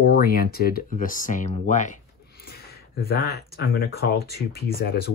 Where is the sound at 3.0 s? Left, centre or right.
Left.